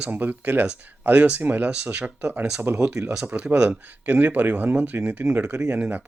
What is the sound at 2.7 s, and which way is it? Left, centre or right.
Speech, right.